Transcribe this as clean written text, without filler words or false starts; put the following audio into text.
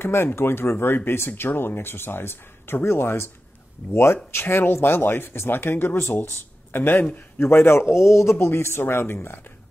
Recommend going through a very basic journaling exercise to realize what channel of my life is not getting good results, and then you write out all the beliefs surrounding that.